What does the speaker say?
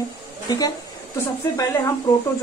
ठीक है, तो सबसे पहले हम प्रोटोजोआ।